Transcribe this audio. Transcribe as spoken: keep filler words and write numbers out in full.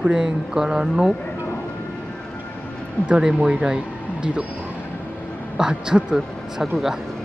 クレーンからの誰もいないリド。あ、ちょっと柵が。